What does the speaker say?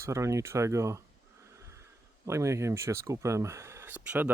Rolniczego. Zajmujemy się skupem, sprzedażą.